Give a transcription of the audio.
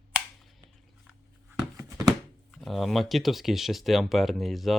Макітовський 6 амперний за